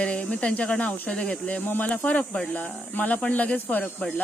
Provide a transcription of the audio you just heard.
मी त्यांच्याकडनं औषधं घेतले, मग मला फरक पडला. मला पण लगेच फरक पडला.